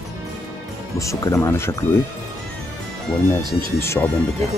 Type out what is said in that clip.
بصوا كده معانا شكله إيه. وقلنا يا سمسم الثعبان بتاعه.